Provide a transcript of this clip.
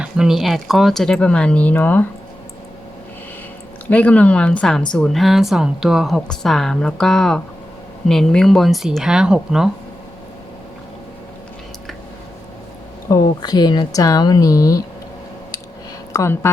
วันนี้แอดก็จะได้ประมาณนี้เนาะ เลขกำลังวัน 305 2 ตัว 63 แล้วก็ เน้นวิ่งบน 456 เนาะ โอเคนะจ๊ะวันนี้ ก่อนไป